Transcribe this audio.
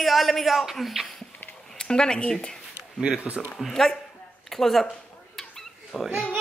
Go, let me go. I'm going to eat. Let me get a close up. Like, close up. Oh yeah.